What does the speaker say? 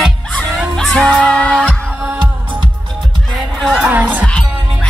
ถึงเธอ งั้นก็อาจจะเป็น